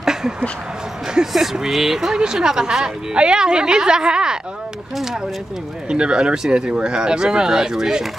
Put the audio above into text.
Sweet. I feel like you should have a hat. Oh yeah, he needs a hat. What kind of hat would Anthony wear? I never seen Anthony wear a hat except for graduation.